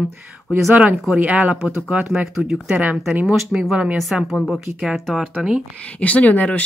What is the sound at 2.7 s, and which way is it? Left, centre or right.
Speech, right.